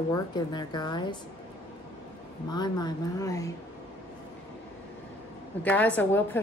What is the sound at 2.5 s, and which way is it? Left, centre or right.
A woman's voice, centre.